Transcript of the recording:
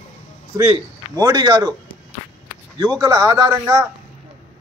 శ్రీ మోడీ గారు యువకుల ఆధారంగా.